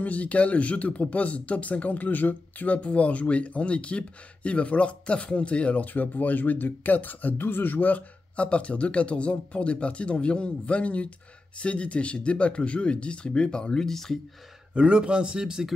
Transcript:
Musical, je te propose Top 50 le jeu. Tu vas pouvoir jouer en équipe et il va falloir t'affronter. Alors tu vas pouvoir y jouer de 4 à 12 joueurs à partir de 14 ans pour des parties d'environ 20 minutes. C'est édité chez Débâcle Jeu et distribué par Ludistri. Le principe, c'est que